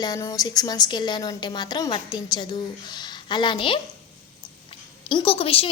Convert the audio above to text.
వెళ్ళాను, 6 మంత్స్కి వెళ్ళాను అంటే మాత్రం వర్తించదు. అలానే ఇంకొక విషయం.